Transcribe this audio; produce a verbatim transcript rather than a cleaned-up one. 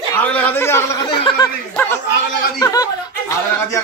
आग लगा देंगे, आग लगा देंगे, आग लगा देंगे और आग लगा दी, आग लगा दी।